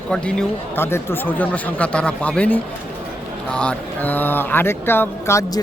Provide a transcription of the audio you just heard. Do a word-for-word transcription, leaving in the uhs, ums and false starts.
Continue, তাদের তো সৌজন্য সংখ্যা তারা পাবেনই। আর আহ, আরেকটা কাজ।